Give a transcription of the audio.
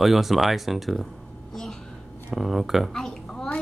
Oh, you want some icing too? Yeah. Oh, okay. I